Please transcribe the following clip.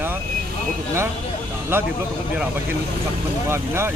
Vote on·na, dal·a develop-rangko bia ra·bagen ku·chakgimin donga bina.